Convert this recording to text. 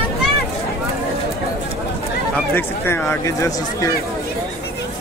आप देख सकते हैं आगे जस्ट उसके।